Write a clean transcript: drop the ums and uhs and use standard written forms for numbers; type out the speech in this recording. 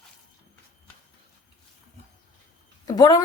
বড়।